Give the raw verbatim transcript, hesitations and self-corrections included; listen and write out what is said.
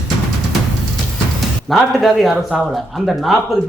நாட்டுக்காக யாரும் சாவல. அந்த நாற்பது.